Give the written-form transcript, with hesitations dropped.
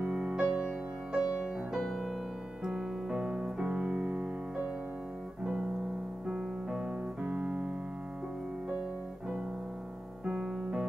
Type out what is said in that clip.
(no speech)